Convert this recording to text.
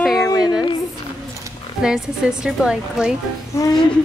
Fair with us. There's his sister Blakely.